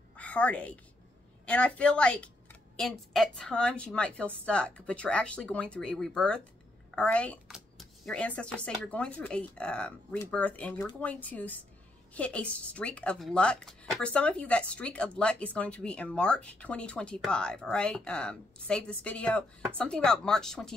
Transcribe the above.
Heartache. And I feel like at times you might feel stuck, but you're actually going through a rebirth, all right? Your ancestors say you're going through a rebirth and you're going to hit a streak of luck. For some of you, that streak of luck is going to be in March 2025, all right? Save this video. Something about March